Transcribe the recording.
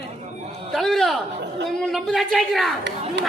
தலைவரா, உங்களை நம்பி தான் ஜெயிக்கிறேன்.